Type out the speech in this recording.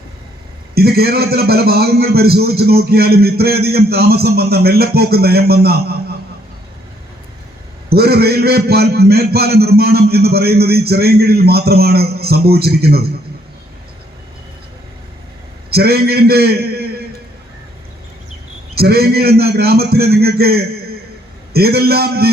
ഇത് കേരളത്തിലെ പല ഭാഗങ്ങൾ പരിശോധിച്ച് നോക്കിയാലും ഇത്രയധികം താമസം വന്ന, മെല്ലപ്പോക്ക് നയം വന്ന ഒരു റെയിൽവേ മേൽപ്പാല നിർമ്മാണം എന്ന് പറയുന്നത് ഈ ചിറയൻകീഴിൽ മാത്രമാണ് സംഭവിച്ചിരിക്കുന്നത്. ചിറയൻകീഴ് എന്ന ഗ്രാമത്തിലെ നിങ്ങൾക്ക് ഏതെല്ലാം